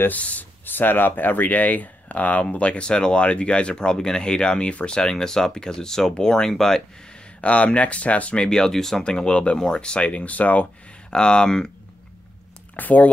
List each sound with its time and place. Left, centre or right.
0.1 s speech: left; by 6.8 s centre
7.4 s speech: left
11.1 s speech: centre
12.7 s speech: left